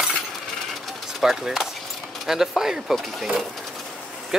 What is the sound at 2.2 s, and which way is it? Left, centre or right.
Speech, centre.